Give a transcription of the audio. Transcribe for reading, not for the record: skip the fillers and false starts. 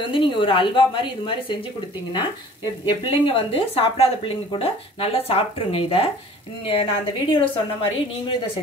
வந்து நீங்கள் ஒரு அல்வா மாதிரி இது மாதிரி செஞ்சு கொடுத்தீங்கன்னா என் பிள்ளைங்க வந்து சாப்பிடாத பிள்ளைங்க கூட நல்லா சாப்பிட்ருங்க. இதை நான் அந்த வீடியோவில் சொன்ன மாதிரி நீங்களும் இதை.